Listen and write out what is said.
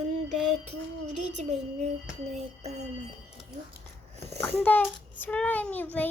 근데 두부 우리 집에 있는 그니까 말이에요. 근데 슬라임이 왜